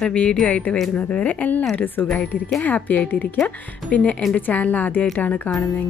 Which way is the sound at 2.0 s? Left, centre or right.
Left.